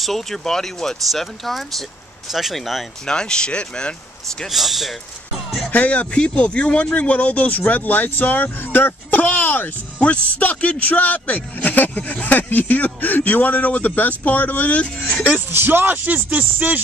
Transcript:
Sold your body, what, 7 times? It's actually 9. 9? Shit, man. It's getting up there. Hey, people, if you're wondering what all those red lights are, they're cars! We're stuck in traffic! You want to know what the best part of it is? It's Josh's decision!